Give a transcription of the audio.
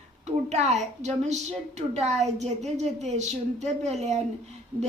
টুটায়, যমেশ্বর টুটায় যেতে যেতে শুনতে পেলেন।